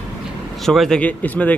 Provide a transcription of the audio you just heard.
So guys देखिए इसमें।